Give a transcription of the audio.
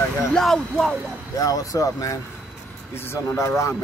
Loud, wow. Yeah, what's up, man? This is another round.